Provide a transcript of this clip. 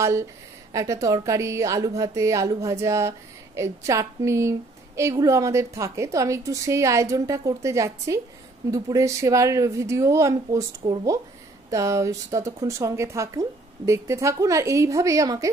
একটা তরকারি, আলু ভাতে, আলু ভাজা, চাটনি, এগুলো আমাদের থাকে। তো আমি একটু সেই আয়োজনটা করতে যাচ্ছি। দুপুরের সেবার ভিডিও আমি পোস্ট করব, তা ততক্ষণ সঙ্গে থাকুন, দেখতে থাকুন, আর এইভাবেই আমাকে।